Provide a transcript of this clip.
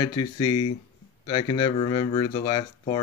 To see, I can never remember the last part.